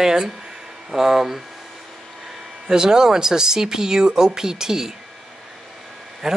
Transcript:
There's another one that says CPU OPT. I don't